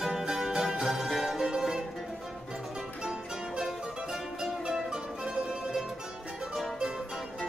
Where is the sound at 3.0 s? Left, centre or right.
Centre.